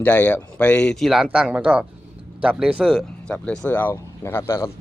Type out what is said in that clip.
ใหญ่อะไปที่ร้านตั้งมันก็ จับเลเซอร์จับเลเซอร์เอานะครับ แต่